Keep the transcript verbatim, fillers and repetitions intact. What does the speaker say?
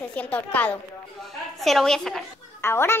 Se siente ahorcado. Se lo voy a sacar. Ahora.